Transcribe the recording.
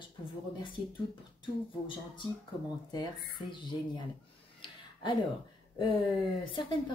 Pour vous remercier toutes pour tous vos gentils commentaires, c'est génial. Alors, certaines